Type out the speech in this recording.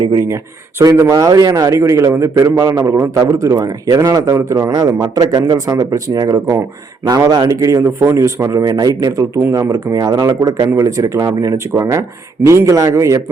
அறிகுறிங்க. So இந்த மாதிரியான அறிகுறிகளை வந்து பெரும்பாலான நபர்கள் வந்து தவிர்த்துருவாங்க. எதனால் தவிர்த்துருவாங்கன்னா, அது மற்ற கண்கள் சார்ந்த பிரச்சனையாக இருக்கும். நாம தான் அடிக்கடி வந்து ஃபோன் யூஸ் பண்ணுறோமே, நைட் நேரத்தில் தூங்காமல் இருக்குமே, அதனால் கூட கண் வலிச்சிருக்கலாம் அப்படின்னு நினச்சிக்குவாங்க. நீங்களாகவே எப்போ